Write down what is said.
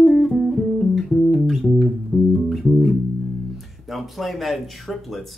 Now I'm playing that in triplets.